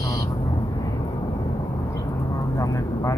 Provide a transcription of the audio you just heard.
আপনার।